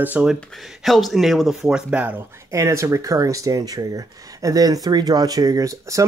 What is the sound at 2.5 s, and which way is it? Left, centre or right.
Speech, right.